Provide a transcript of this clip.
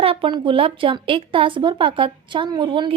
आपण गुलाबजाम एक तासभर पाकात छान मुरवून.